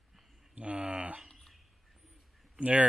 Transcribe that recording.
There.